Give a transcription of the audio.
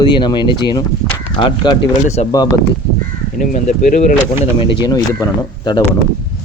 பகுதியை நம்ம என்ன செய்யணும்? ஆட்காட்டி விரல் சப்பாபத்து இன்னும் அந்த பெருவிரலை கொண்டு நம்ம என்ன செய்யணும்? இது பண்ணணும், தடவணும்.